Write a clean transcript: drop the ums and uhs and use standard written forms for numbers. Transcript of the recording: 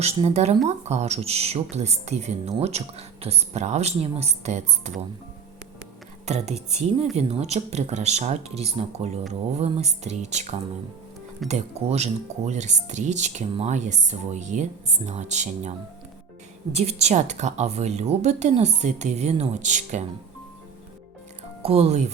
Ж не дарма кажуть, що плести віночок – то справжнє мистецтво. Традиційно віночок прикрашають різнокольоровими стрічками, де кожен колір стрічки має своє значення. Дівчатка, а ви любите носити віночки? Коли